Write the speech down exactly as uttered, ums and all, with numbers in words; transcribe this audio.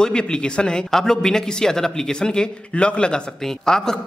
कोई भी एप्लीकेशन है आप लोग बिना किसी अदर एप्लीकेशन के लॉक लगा सकते हैं। आपका।